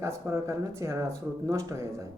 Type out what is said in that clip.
কাজ করার কারণে চেহারা স্রোত নষ্ট হয়ে যায়।